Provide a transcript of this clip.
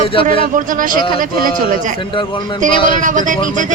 আবর্জনা সেখানে ফেলে চলে যায়। সেন্ট্রাল গভর্নমেন্ট তিনি বলেন, আমাদের নিজেদের।